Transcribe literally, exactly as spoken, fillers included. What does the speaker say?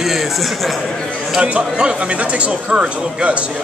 Yes. Uh, talk, talk, I mean, that takes a little courage, a little guts. You know?